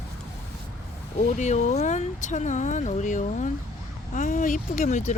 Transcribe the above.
오리온 1,000원. 오리온. 아, 이쁘게 물들어.